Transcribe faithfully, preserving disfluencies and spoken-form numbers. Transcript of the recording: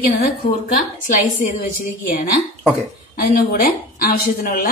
കൂർക്ക സ്ലൈസ് ചെയ്ത് വെച്ചിരിക്കുകയാണ്. ഓക്കെ. അതിന്റെ കൂടെ ആവശ്യത്തിനുള്ള